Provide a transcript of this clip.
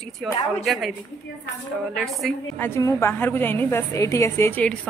କିଛି ଅଲଗା ଖାଇବି। ତ let's C. ଆଜି ମୁଁ ବାହାରକୁ ଯାଇନି, ବାସ୍ ଏଇଠିକି ଆସିଯାଇଛି। ଏଇଠି।